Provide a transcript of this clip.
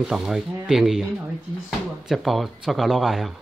动予伊变去啊，这部做甲落来吼。